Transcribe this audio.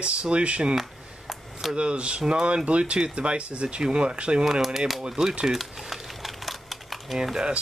Solution for those non-Bluetooth devices that you actually want to enable with Bluetooth. And